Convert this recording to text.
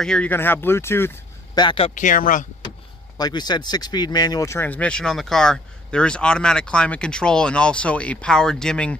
Here you're going to have Bluetooth, backup camera. Like we said, 6-speed manual transmission on the car. There is automatic climate control and also a power dimming.